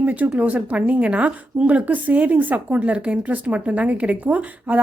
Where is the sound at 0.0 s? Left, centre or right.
Right.